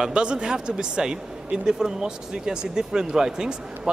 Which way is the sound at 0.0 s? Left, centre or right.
Right.